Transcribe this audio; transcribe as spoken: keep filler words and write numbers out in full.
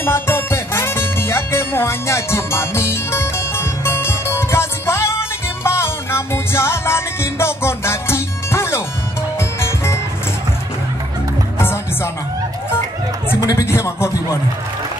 Matope na bibi yake mwanyaji mami. Kazi kwao ni kimbao na mshahara ni kidogo ndati pulo. Asante sana. Simunipigie makofi bwana.